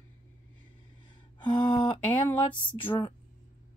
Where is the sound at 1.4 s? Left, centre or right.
Centre.